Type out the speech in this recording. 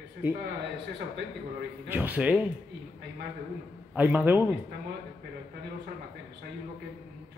Ese es auténtico, el original. Yo sé. Y hay más de uno. Hay más de uno. Pero están en los almacenes. Hay uno que muchos.